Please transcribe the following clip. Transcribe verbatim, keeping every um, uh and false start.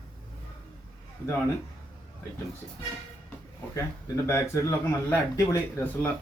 ഇതാണ് items. Okay, ഇതിന്റെ back സൈഡിലൊക്കെ നല്ല അടിപൊളി രസമുള്ള.